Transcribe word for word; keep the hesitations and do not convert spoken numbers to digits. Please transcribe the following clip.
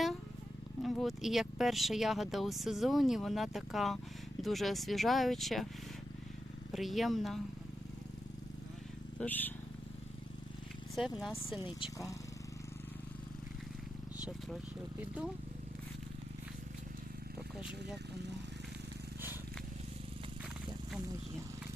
От, і як перша ягода у сезоні, вона така дуже освіжаюча, приємна. Тож, це в нас синичка. Ще трохи обійду, покажу, як воно, як воно є.